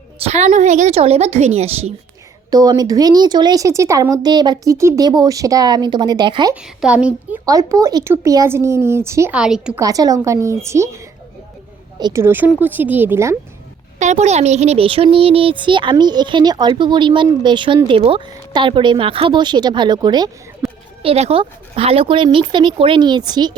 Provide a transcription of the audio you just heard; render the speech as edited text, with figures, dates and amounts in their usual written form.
ছাড়ানো হয়ে গেছে, চলো এবার ধুয়ে নিয়ে আসি। তো আমি ধুয়ে নিয়ে চলে এসেছি। তার মধ্যে এবার কি কি দেবো সেটা আমি তোমাদের দেখাই। তো আমি অল্প একটু পেঁয়াজ নিয়ে নিয়েছি আর একটু কাঁচা লঙ্কা নিয়েছি, একটু রসুন কুচি দিয়ে দিলাম। তারপরে আমি এখানে বেসন নিয়ে নিয়েছি। আমি এখানে অল্প পরিমাণ বেসন দেব, তারপরে মাখাবো সেটা ভালো করে। এ দেখো, ভালো করে মিক্স আমি করে নিয়েছি।